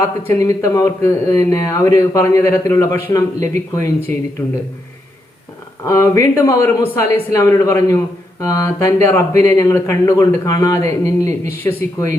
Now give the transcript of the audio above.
പ്രാർത്ഥിച്ച നിമിത്തം അവർക്ക് പിന്നെ അവർ പറഞ്ഞ തരത്തിലുള്ള ഭക്ഷണം ലഭിക്കുകയും ചെയ്തിട്ടുണ്ട്. വീണ്ടും അവർ മൂസ അലൈഹി ഇസ്ലാമിനോട് പറഞ്ഞു, തന്റെ റബ്ബിനെ ഞങ്ങൾ കണ്ണുകൊണ്ട് കാണാതെ നിന്നിൽ വിശ്വസിക്കുകയില്ല.